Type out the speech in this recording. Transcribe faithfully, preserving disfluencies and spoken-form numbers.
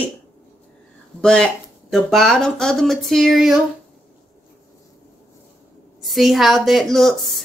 But the bottom of the material, see how that looks?